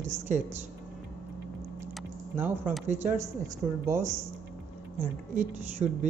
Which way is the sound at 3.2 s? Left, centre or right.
Centre.